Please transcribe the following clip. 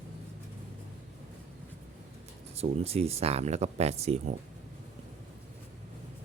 043 แล้วก็ 846